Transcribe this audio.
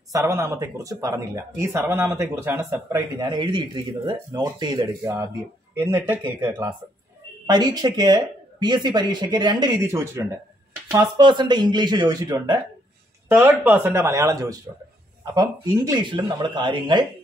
സർവനാമത്തെക്കുറിച്ച് പറഞ്ഞില്ല. ഈ സർവനാമത്തെക്കുറിച്ചാണ് സെപ്പറേറ്റ് ഞാൻ എഴുതിയിട്ടിരിക്കുന്നത്. നോട്ട് ചെയ്തെടുക്കുക ആദ്യം, എന്നിട്ട് കേൾക്കുക ക്ലാസ്. പരീക്ഷയ്ക്ക്, PSC പരീക്ഷയ്ക്ക് രണ്ട് രീതി ചോദിച്ചിട്ടുണ്ട്. ഫസ്റ്റ് പേഴ്സന്റെ ഇംഗ്ലീഷ് ചോദിച്ചിട്ടുണ്ട്, തേർഡ് പേഴ്സന്റെ മലയാളം ചോദിച്ചിട്ടുണ്ട്. അപ്പം ഇംഗ്ലീഷിലും നമ്മൾ കാര്യങ്ങൾ